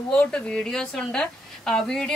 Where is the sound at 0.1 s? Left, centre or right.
Centre.